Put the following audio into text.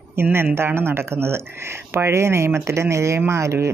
ഇന്നെന്താണ് നടക്കുന്നത്? പഴയ നിയമത്തിലെ.